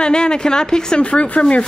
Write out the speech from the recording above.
Nana, can I pick some fruit from your